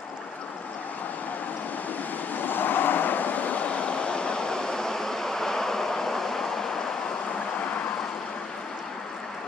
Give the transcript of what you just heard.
(no speech)